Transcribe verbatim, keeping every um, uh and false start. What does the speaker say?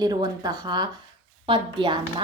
ಇರುವಂತಹ ಪದ್ಯನ.